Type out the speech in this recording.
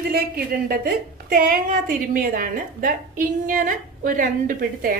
ഇതിലേക്ക് ഇടേണ്ടത് തേങ്ങ തിരുമ്മിയതാണ്. ഇങ്ങനെ ഒരു 2 പിടി തേങ്ങ.